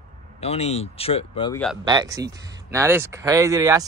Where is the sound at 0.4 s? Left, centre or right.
Centre.